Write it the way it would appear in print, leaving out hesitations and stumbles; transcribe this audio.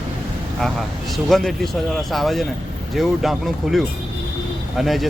હા હા, સુગંધ એટલી સરસ આવે છે ને, જેવું ઢાંકણું ખુલ્યું અને જે.